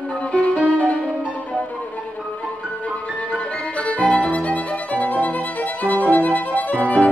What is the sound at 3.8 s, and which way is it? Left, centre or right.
Violin, left.